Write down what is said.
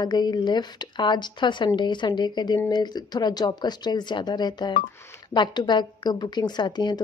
गई लिफ्ट। आज था संडे, संडे के दिन में थोड़ा जॉब का स्ट्रेस ज़्यादा रहता है, back to back bookings आती हैं। तो।